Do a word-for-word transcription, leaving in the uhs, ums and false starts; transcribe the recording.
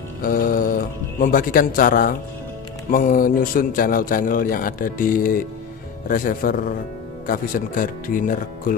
Eh, membagikan cara menyusun channel-channel yang ada di receiver Cavision Gardiner Gold.